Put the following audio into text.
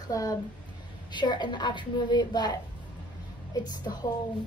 Club shirt in the actual movie, but it's the whole.